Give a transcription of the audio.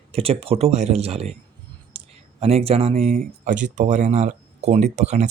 त्याचे photo viral झाले. अनेक जणांनी अजित पवार यांना कोंडीत पकडण्याचा.